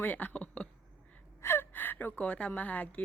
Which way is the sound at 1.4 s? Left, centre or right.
Left.